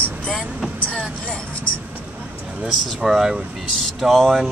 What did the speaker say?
Then turn left. And this is where I would be stalling.